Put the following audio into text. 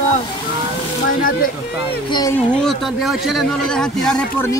Imagínate, qué injusto, el viejo Chele no lo dejan tirarse por ni.